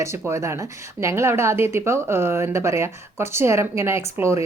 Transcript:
വിചാരിച്ച് പോയതാണ്. ഞങ്ങളവിടെ ആദ്യം എത്തിയപ്പോൾ എന്താ പറയുക, കുറച്ച് നേരം ഇങ്ങനെ എക്സ്പ്ലോർ ചെയ്തു.